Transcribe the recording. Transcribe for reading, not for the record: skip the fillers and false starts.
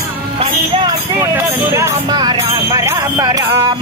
Rama Rama Rama Rama.